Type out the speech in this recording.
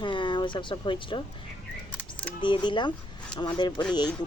হ্যাঁ, ওইসব সব হয়েছিল, দিয়ে দিলাম। আমাদের বলি এই।